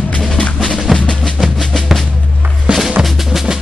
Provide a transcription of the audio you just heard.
(no speech)